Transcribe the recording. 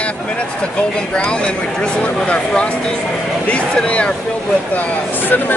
Half minutes to golden brown, then we drizzle it with our frosting. These today are filled with cinnamon.